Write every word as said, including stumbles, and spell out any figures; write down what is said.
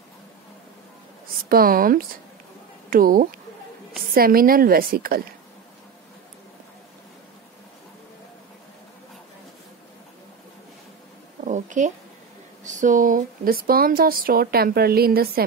Sperms to seminal vesicle. Okay, so the sperms are stored temporarily in the